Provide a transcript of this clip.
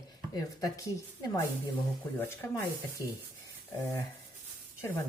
В такий, немає білого кульочка, має такий червоний.